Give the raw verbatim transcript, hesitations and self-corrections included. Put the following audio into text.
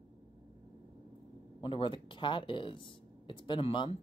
Wonder where the cat is. It's been a month.